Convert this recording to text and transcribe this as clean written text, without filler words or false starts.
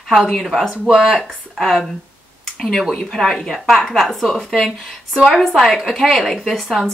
how the universe works, you know, what you put out, you get back, that sort of thing. So I was like, okay, like this sounds